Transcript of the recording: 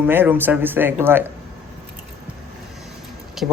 Room সার্ভিসে এগুলা কি।